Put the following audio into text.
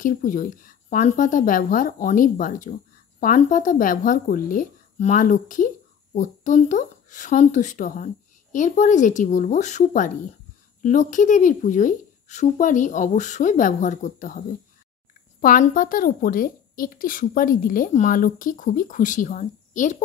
লক্ষ্মীর পুজোয় পান পাতা ব্যবহার অনিবার্য। পান পাতা ব্যবহার করলে মা লক্ষ্মী অত্যন্ত সন্তুষ্ট হন। এরপরে যেটি বলবো, সুপারি। লক্ষ্মী দেবীর পুজোয় সুপারি অবশ্যই ব্যবহার করতে হবে। পান পাতার ওপরে একটি সুপারি দিলে মা লক্ষ্মী খুবই খুশি হন। এরপর।